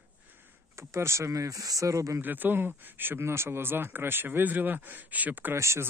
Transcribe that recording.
По-перше, ми все робимо для того, щоб наша лоза краще визріла, щоб краще.